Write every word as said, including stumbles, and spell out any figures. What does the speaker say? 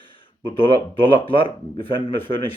Bu dolap, dolaplar efendime söyleyeyim.